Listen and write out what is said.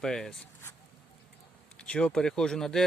ПС. Чого переходжу на